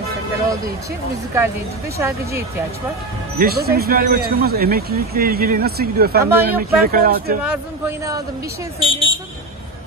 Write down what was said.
Meslekler olduğu için müzikal deyince de şarkıcıya ihtiyaç var. Geçtiğimiz günlerde bir açıklaması emeklilikle ilgili nasıl gidiyor efendim Aman yok, ben emeklilik hayatı? konuşmuyorum. Ağzımın payını aldım. Bir şey söylüyorsun.